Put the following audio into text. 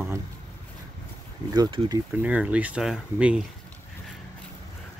You go too deep in there, at least me.